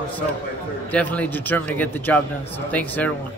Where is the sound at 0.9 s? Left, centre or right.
Centre.